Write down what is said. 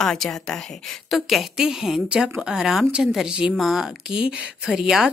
आ जाता है। तो कहते हैं जब रामचंद्र जी माँ की फरियाद।